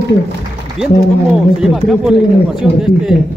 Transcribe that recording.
Viendo cómo se lleva a cabo la inauguración de este